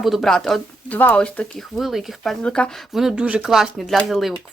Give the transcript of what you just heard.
Буду брати от два ось таких великих пензлика, вони дуже класні для заливок.